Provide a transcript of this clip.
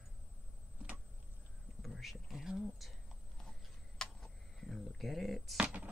Brush it out and look at it.